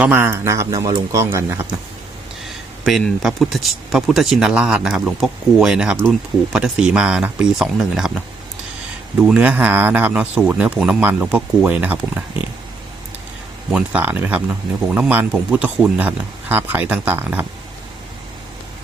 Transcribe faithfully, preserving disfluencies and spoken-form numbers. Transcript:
ก็มานะครับนำมาลงกล้องกันนะครับนะ เป็นพระพุทธพระพุทธชินราชนะครับ หลวงพ่อกวยนะครับ รุ่นผูกพัทธสีมานะปีสองหนึ่งนะครับเนาะ ดูเนื้อหานะครับเนาะสูตรเนื้อผงน้ำมันหลวงพ่อกวยนะครับ ผมนะนี่ มวลสารเห็นไหมครับเนาะเนื้อผงน้ำมันผงพุทธคุณนะครับนะคาบไขต่างๆนะครับ